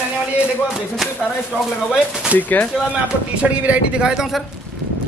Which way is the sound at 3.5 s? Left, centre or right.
Right.